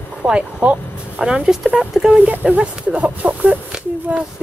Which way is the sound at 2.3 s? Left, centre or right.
Right.